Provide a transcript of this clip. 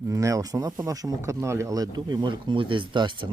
Не основна по нашому каналі, але думаю, може, комусь десь вдасться.